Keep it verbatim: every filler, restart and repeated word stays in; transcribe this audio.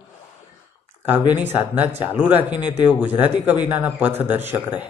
કાવ્યની સાધના ચાલુ રાખીને તેઓ ગુજરાતી કવિતાના પથદર્શક રહ્યા.